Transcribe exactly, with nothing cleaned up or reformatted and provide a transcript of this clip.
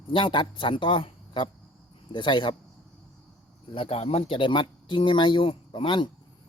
ยาวตัดสันต่อครับ เดี๋ยวใส่ครับ แล้วก็มันจะได้มัดกิ่งใหม่ๆอยู่ประมาณ